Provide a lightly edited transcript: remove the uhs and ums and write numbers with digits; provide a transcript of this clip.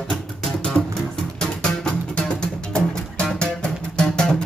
(no speech)